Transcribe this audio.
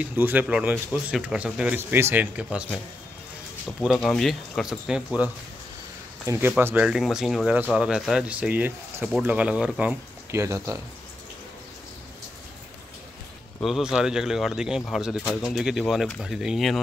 दूसरे प्लॉट में इसको शिफ्ट कर सकते हैं अगर स्पेस है इनके पास में, तो पूरा काम ये कर सकते हैं। पूरा इनके पास वेल्डिंग मशीन वगैरह सारा रहता है, जिससे ये सपोर्ट लगा लगा कर काम किया जाता है। दोस्तों सारे जगह लगा दी गए हैं, बाहर से दिखा देता हूँ। देखिए दीवारें भरी गई हैं इन्होंने।